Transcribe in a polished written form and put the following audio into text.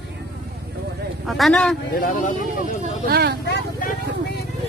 O, tana.